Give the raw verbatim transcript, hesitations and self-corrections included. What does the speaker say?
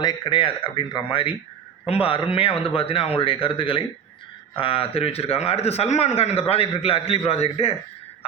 கிடையாது அப்படின்ற மாதிரி ரொம்ப அருமையாக வந்து பார்த்தீங்கன்னா அவங்களுடைய கருத்துக்களை ஆஹ், தெரிவிச்சிருக்காங்க. அடுத்து சல்மான் கான் இந்த ப்ராஜெக்ட் இருக்குல்ல, அட்லி ப்ராஜெக்ட்டு.